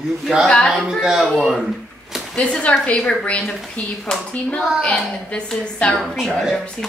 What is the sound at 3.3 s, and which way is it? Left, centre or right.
A child's voice, left.